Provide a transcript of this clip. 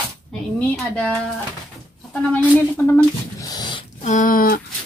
Nah, ini ada apa namanya nih teman-teman?